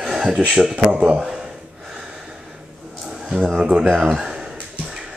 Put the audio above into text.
I just shut the pump off, and then it'll go down.